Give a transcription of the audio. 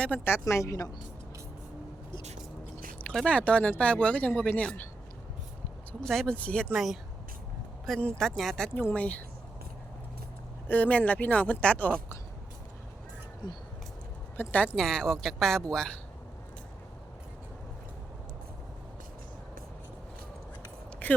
เพิ่นตัดใหม่พี่น้อง ข่อยมาตอนนั้นป่าบัวก็ยังบ่เป็นแนว สงสัยเพิ่นสิเฮ็ดใหม่ เพิ่นตัดหญ้าตัดยุงใหม่ เออแม่นล่ะพี่น้องเพิ่นตัดออก เพิ่นตัดหญ้าออกจากป่าบัว คือ